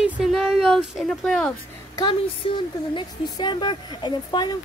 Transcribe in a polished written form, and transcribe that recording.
Scenarios in the playoffs coming soon to the next December, and the final.